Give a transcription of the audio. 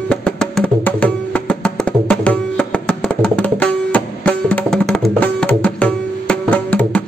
(no speech)